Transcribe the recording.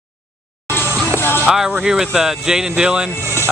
All right, we're here with Jaiden Dillon.